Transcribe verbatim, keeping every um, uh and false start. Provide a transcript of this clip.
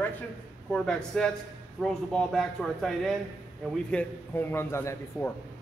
Direction, quarterback sets, throws the ball back to our tight end, and we've hit home runs on that before.